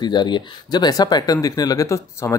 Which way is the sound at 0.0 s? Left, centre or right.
Left.